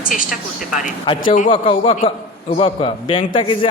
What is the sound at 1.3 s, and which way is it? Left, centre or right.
A man's voice, left.